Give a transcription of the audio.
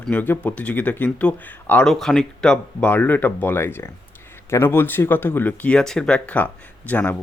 নিয়োগে প্রতিযোগিতা কিন্তু আরও খানিকটা বাড়লো, এটা বলাই যায়। কেন বলছি এই কথাগুলো, কী আছে ব্যাখ্যা জানাবো।